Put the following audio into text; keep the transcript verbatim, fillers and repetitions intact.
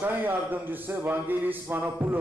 Yardımcısı Vangelis Manopoulos.